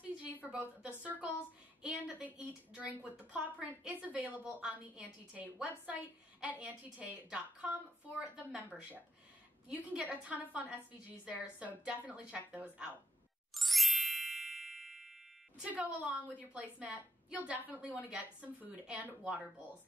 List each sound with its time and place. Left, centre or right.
0.3 s a woman's voice: right
13.5 s ding: centre
15.6 s a woman's voice: centre